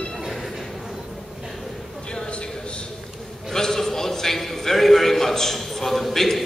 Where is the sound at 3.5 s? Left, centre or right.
Centre.